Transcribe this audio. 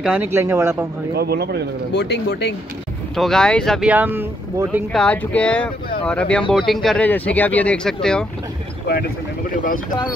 कहाँ निकलेंगे वड़ा पाव खा के? और बोलना पड़ेगा लग रहा है। Boating boating. तो गाइस अभी हम बोटिंग पे आ चुके हैं और अभी हम बोटिंग कर रहे हैं, जैसे कि आप ये देख सकते हो।